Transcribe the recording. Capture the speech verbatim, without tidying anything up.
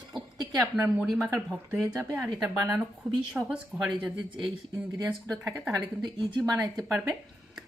প্রত্যেকে আপনার মুড়ি মাখার ভক্ত হয়ে যাবে। আর এটা বানানো খুবই সহজ, ঘরে যদি এই ইনগ্রিডিয়েন্টসগুলো থাকে তাহলে কিন্তু ইজি বানাইতে পারবেন।